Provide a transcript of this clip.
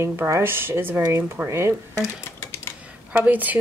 Brush is very important. Probably 2